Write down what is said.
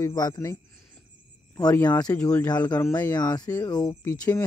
बात नहीं। और यहाँ से झूल झाल कर मैं यहाँ से वो पीछे में।